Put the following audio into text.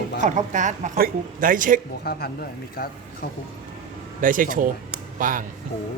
เข้า top card มาเข้าคุก ได้เช็ค บวก5,000ด้วย มีการ์ดเข้าคุก ได้เช็คโชว์ปัง โห